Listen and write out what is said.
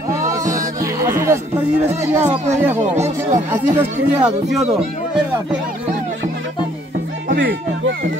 Así ves criado, pe viejo. Así ves criado, ¿sí o no? Papi.